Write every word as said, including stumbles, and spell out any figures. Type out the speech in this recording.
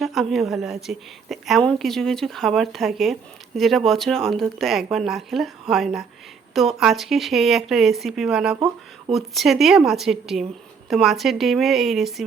আমিও ভালো আছি। তো এমন কিছু কিছু খাবার থাকে যেটা বছরে অন্তত একবার না খেলে হয় না। তো আজকে সেই একটা রেসিপি বানাবো, উচ্ছে দিয়ে মাছের ডিম। তো মাছের ডিমের এই রেসিপি।